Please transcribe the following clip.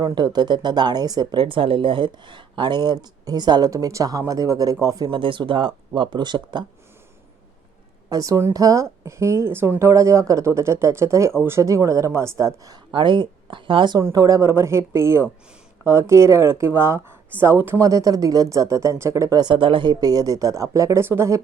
ठेवतो, त्यातनं दाणे सेपरेट झालेले आहेत आणि ही सालं तुम्ही चहामध्ये वगैरे, कॉफीमध्ये सुद्धा वापरू शकता. सुंठ ही सुंठवडा जेव्हा करतो त्याच्यातही औषधी गुणधर्म असतात आणि ह्या सुंठवड्याबरोबर हे पेय केरळ किंवा साऊथमध्ये तर दिलंच जातं, त्यांच्याकडे प्रसादाला हे पेय देतात. आपल्याकडे सुद्धा हे.